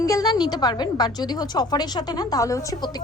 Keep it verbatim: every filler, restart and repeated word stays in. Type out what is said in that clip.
Single নেন নিতে পারবেন, বাট যদি হচ্ছে অফারের সাথে নেন তাহলে হচ্ছে প্রত্যেক।